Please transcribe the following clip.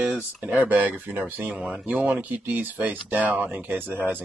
Is an airbag if you've never seen one. You'll want to keep these face down in case it has